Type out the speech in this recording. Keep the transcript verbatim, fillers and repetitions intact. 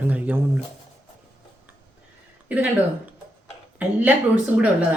കഴിക്കാൻ പോകുന്നില്ല. ഇത് കണ്ടോ, എല്ലാ ഫ്രൂട്ട്സും കൂടെ ഉള്ളതാണ്.